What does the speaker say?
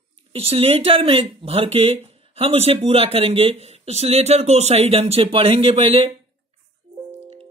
इस लेटर में भर के हम उसे पूरा करेंगे। इस लेटर को सही ढंग से पढ़ेंगे पहले।